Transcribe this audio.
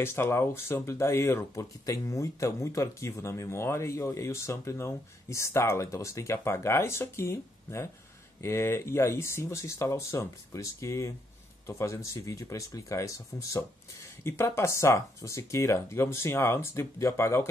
Instalar o SAMPLE dá erro, porque tem muito arquivo na memória e aí o SAMPLE não instala. Então você tem que apagar isso aqui, né? E aí sim você instalar o SAMPLE. Por isso que estou fazendo esse vídeo para explicar essa função. E para passar, se você queira, digamos assim, antes de apagar, eu